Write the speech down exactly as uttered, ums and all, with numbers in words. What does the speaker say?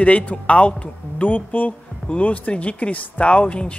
Direito alto, duplo, lustre de cristal, gente.